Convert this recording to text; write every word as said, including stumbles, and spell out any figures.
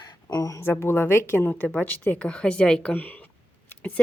О, забула викинути, бачите, яка хазяйка. Це